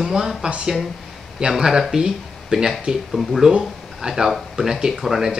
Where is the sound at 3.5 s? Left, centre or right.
Centre.